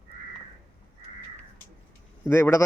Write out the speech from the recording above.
ഇത് ഇവിടെ.